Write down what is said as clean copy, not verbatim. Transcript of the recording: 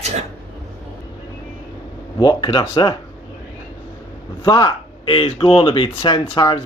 What can I say? That is going to be 10 times